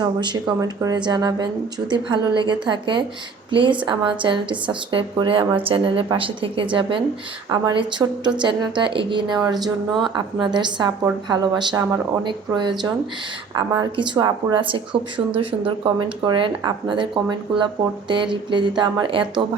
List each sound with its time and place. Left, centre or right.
0.0 s a woman's voice: centre